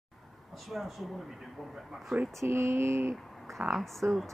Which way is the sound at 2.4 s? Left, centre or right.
Right.